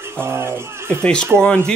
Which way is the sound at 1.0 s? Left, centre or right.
Centre.